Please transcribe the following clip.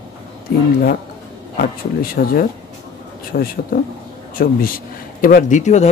3,48,624। এবার দ্বিতীয় ধাপ।